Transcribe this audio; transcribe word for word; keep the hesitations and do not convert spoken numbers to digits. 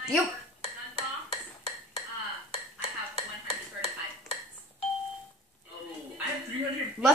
Yep. Gun box. Uh, I have one hundred thirty-five points. Oh, I have three hundred.